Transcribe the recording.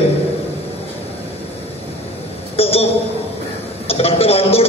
Doctor Bandod.